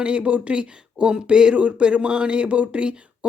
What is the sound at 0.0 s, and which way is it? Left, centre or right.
Speech, centre.